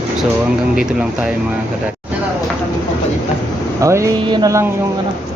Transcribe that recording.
So hanggang dito lang tayo, mga kadat. Ay, yun na lang yung ano.